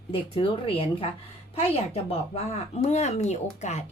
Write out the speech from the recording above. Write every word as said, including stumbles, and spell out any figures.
เด็กถือเหรียญค่ะไพ่อยากจะบอกว่าเมื่อมีโอกาส